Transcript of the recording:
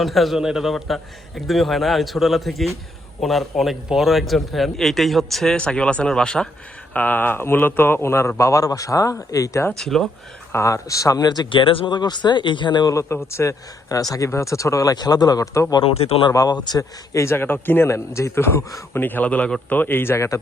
আসবো না, এটা ব্যাপারটা একদমই হয় না। আমি ছোটবেলা থেকেই ওনার অনেক বড় একজন ফ্যান। এইটাই হচ্ছে সাকিব আল হাসানের বাসা। মূলত ওনার বাবার বাসা এইটা ছিল। আর সামনের যে গ্যারেজ মতো করছে এইখানে মূলত হচ্ছে সাকিব ভাই হচ্ছে ছোটবেলায় খেলাধুলা করতো। পরবর্তীতে ওনার বাবা হচ্ছে এই জায়গাটাও কিনে নেন, যেহেতু উনি খেলাধুলা করতো এই জায়গাটা।